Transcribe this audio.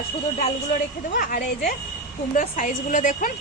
শুধু ডালগুলো রেখে দেবো। আর এই যে কুমড়োর সাইজগুলো দেখুন।